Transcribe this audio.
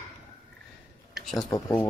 Сейчас попробую.